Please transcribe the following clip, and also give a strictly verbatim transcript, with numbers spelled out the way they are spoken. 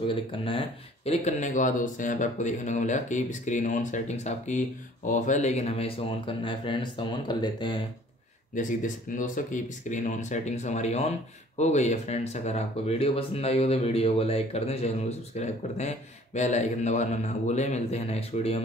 Click करना है। Click करने के बाद दोस्तों यहाँ पे आपको देखने को मिलेगा keep screen on settings आपकी ऑफ है, लेकिन हमें इसे ऑन करना है फ्रेंड्स, तो ऑन कर लेते हैं। जैसे कि देख सकते हैं दोस्तों keep screen on settings हमारी ऑन हो गई है। फ्रेंड्स अगर आपको वीडियो पसंद आई हो तो वीडियो को लाइक कर दें, चैनल को सब्सक्राइब कर दें, बेल आइकन दबाना ना भूलें। मिलते हैं नेक्स्ट वीडियो में।